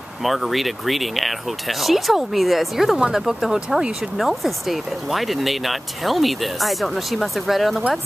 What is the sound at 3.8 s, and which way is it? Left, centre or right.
Speech, centre.